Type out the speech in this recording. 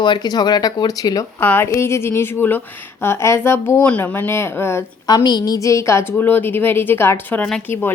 ও আর কি ঝগড়াটা করছিল। আর এই যে জিনিসগুলো অ্যাজ আ বোন, মানে আমি নিজে এই কাজগুলো, দিদিভাইয়ের এই যে গাঁট ছড়ানা কি বলে।